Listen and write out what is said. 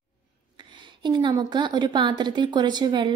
ഇനി നമുക്ക് ഒരു പാത്രത്തിൽ കുറച്ച് വെള്ളം